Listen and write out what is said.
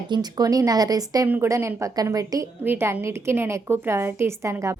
తగ్గించుకొని నా rest time కూడా నేను పక్కన పెట్టి వీటన్నిటికీ నేను ఎక్కువ ప్రయారిటీ ఇస్తాను. కాబట్టి.